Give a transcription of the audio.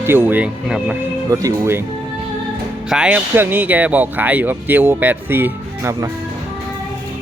ที่อู่เองนะครับนะรถที่อู่เอง ขายครับเครื่องนี้แกบอกขายอยู่ครับ JO 8C นะครับนะ